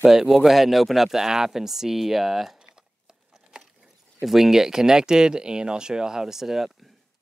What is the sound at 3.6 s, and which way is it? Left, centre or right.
Speech, centre.